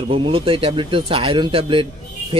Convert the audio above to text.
মূলত এই ট্যাবলেটটি হচ্ছে আয়রন ট্যাবলেট।